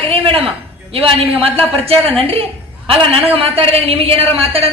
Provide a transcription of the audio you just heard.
ರೀ ಮೇಡಮ್, ಇವ ನಿಮ್ಗೆ ಮೊದ್ಲ ಪರಿಚಯ ಅದ ನನ್ರಿ? ಅಲ್ಲ, ನನಗ ಮಾತಾಡಿದಂಗ ನಿಮಗೆ ಏನಾರ ಮಾತಾಡ.